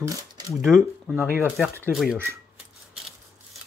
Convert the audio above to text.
Ou deux, on arrive à faire toutes les brioches.